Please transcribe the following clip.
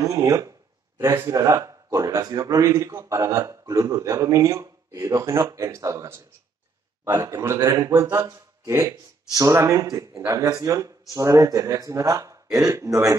Aluminio reaccionará con el ácido clorhídrico para dar cloruro de aluminio e hidrógeno en estado gaseoso. Vale, hemos de tener en cuenta que solamente en la aleación solamente reaccionará el 90.